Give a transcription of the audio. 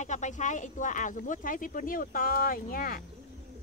ก็ไปใช้ไอตัวสมมติใช้ฟิโปรนิลต่ออย่างเงี้ย